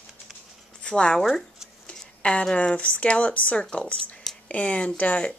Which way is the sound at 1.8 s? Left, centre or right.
Left.